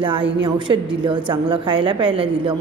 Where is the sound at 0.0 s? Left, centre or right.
Right.